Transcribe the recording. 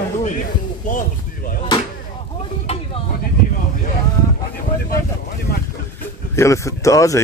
Je li fetaža?